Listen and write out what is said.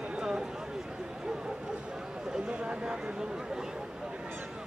ایہنوں کہندے آ تینوں۔